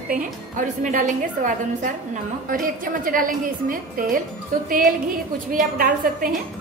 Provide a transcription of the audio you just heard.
हैं। और इसमें डालेंगे स्वाद अनुसार नमक और 1 चम्मच डालेंगे इसमें तेल। तो तेल घी कुछ भी आप डाल सकते हैं।